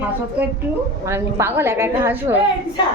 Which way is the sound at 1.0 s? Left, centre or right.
Centre.